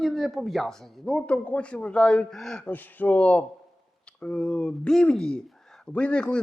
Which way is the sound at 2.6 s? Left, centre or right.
Left.